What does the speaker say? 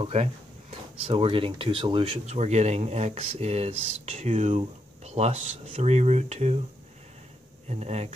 Okay, so we're getting two solutions. We're getting x is 2 plus 3 root 2, and x